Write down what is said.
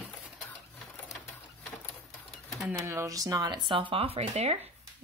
And then it'll just knot itself off right there.